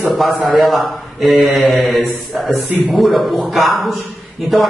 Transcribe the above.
Passarela segura por carros. Então